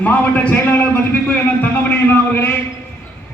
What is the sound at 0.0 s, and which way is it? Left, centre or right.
A man's voice, centre.